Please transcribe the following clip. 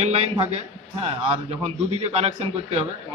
Line থাকে, হ্যাঁ, আর যখন দুদিকে কানেকশন করতে হবে।